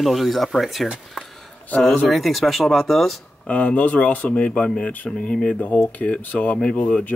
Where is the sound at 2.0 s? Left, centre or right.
Centre.